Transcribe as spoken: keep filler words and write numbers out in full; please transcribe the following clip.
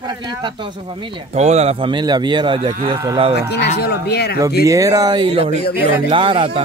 Por aquí está toda su familia. Toda la familia Viera de aquí de estos lados. Aquí nació los Viera. Los Viera y los, los Lara también.